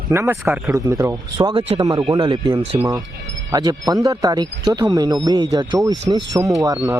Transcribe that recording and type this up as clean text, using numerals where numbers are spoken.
નમસ્કાર ખેડૂત મિત્રો, સ્વાગત છે તમારું ગોંડલ એપીએમસીમાં. આજે 15 તારીખ, ચોથો મહિનો 2024ની સોમવારના.